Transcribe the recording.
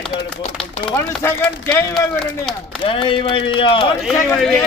కోరుకుంటూ. One second, జై YVR. జై వైవిఆర్. One second.